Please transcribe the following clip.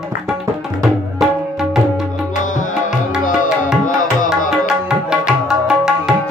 (no speech)